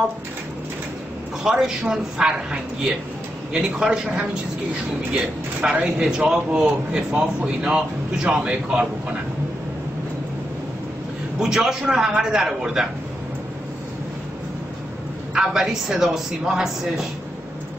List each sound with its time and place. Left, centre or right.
1.4 s a man's voice: centre
11.4 s a man's voice: centre
15.3 s a man's voice: centre